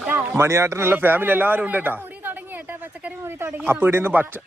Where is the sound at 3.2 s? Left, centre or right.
Right.